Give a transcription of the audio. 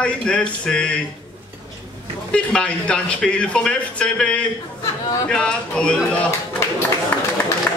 Keine See. Ich mein dann Spiel vom FCB. Ja, Olla.